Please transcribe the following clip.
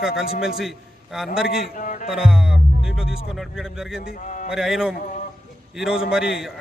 కలిసిమెలిసి అందరికీ తన దీంట్లో తీసుకొని నడిపించడం జరిగింది. మరి ఆయన ఈరోజు మరి.